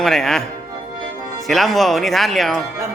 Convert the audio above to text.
มาได้อะ สิลำเว้านิทานเรื่องเอา ลำ